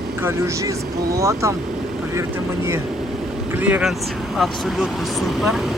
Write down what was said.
Калюжі з болотом, повірте мені, кліренс абсолютно супер.